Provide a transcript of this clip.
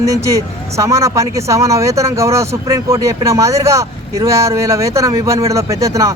అందించి సమాన పనికి సమాన వేతనం గౌరవ సుప్రీంకోర్టు చెప్పిన మాదిరిగా 26,000 వేతనం ఇవ్వని విడలో పెద్ద ఎత్తున.